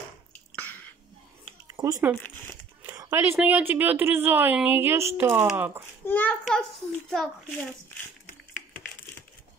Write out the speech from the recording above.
Вкусно? Алис, ну я тебе отрезаю, не ешь так. Я хочу так есть.